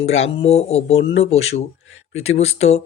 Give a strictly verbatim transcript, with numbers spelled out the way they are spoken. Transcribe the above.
গ্রাম্য ও বন্য পশু পৃথিবীস্থ।